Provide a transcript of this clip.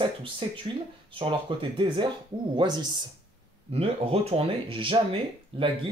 Ou 7 tuiles sur leur côté désert ou oasis. Ne retournez jamais la.